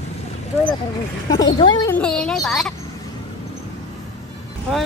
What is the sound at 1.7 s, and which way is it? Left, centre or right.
Speech, centre.